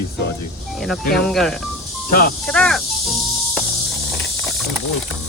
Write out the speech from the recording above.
있어 아직. 이렇게 연결. 자. 그다음. 뭐.